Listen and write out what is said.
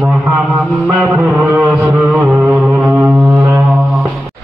মুহাম্মাদুর রাসূলুল্লাহ।